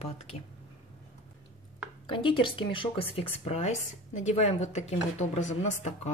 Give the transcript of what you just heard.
Лопатки. Кондитерский мешок из Fix Price надеваем вот таким вот образом на стакан.